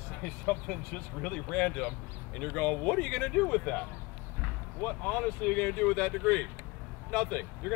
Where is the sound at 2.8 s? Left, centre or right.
Left.